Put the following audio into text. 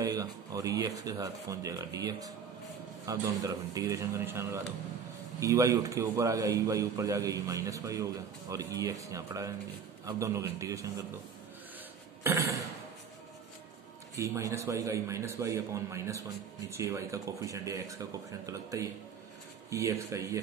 जाएगा और ई एक्स के साथ पहुंच जाएगा डी एक्स। अब दोनों तरफ इंटीग्रेशन का निशान लगा दो। ई वाई उठ के ऊपर आ गया, ई वाई ऊपर जाके E minus Y हो गया और ई एक्स यहाँ पड़ा रहने दिया। अब दोनों का इंटीग्रेशन कर दो, E minus Y का E minus y upon minus one, नीचे वाई का कोफिशिएंट या एक्स का कोफिशिएंट तो लगता ही है, ई एक्स का ई।